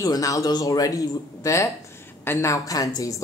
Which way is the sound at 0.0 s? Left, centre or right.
Left.